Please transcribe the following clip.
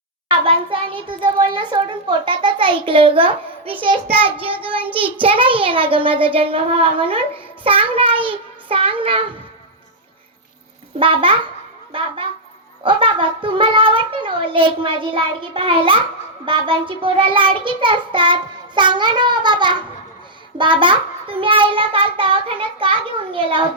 बाबांचं आणि तुझं बोलणं सोडून पोटातच ऐकलं ग. विशेषतः आजी आजोबांची इच्छा नाहीये ना ग माझा जन्म व्हावा म्हणून? सांग ना आई, सांग ना. बाबा, बाबा, ओ बाबा, तुम्हाला आवडते ना ओ लेक माझी लाडकी पाहायला? बाबांची पोरं लाडकीच असतात. सांगा ना ओ बाबा. बाबा, तुम्ही आईला काल दवाखान्यात का घेऊन गेला होता?